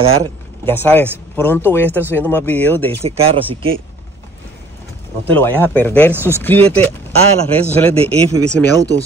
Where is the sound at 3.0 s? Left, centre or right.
Right.